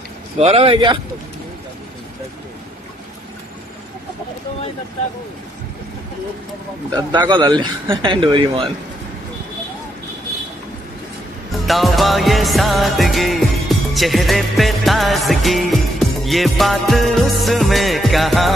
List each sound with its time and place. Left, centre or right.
0.4 s speech: right
7.0 s speech: centre
11.6 s music: centre